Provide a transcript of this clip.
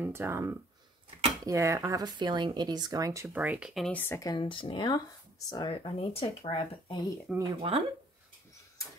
And yeah, I have a feeling it is going to break any second now. So I need to grab a new one.